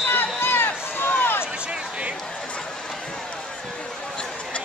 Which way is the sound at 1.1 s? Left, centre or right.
Left.